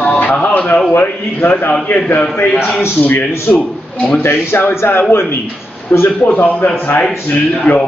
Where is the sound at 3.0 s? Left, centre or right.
Left.